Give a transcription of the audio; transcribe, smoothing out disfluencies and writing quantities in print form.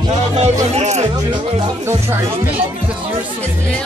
They'll charge me because you're so.